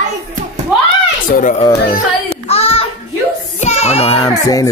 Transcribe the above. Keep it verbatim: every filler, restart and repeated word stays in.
Why? So the uh, I don't know how I'm saying this.